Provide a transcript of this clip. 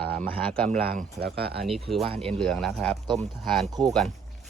มหากำลัง แล้วก็อันนี้คือว่านเอ็นเหลืองนะครับ ต้มทานคู่กัน